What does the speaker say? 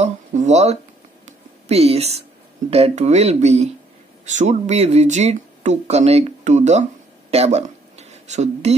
Work piece that will be should be rigid to connect to the table. So this